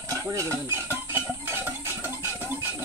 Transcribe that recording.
Kore.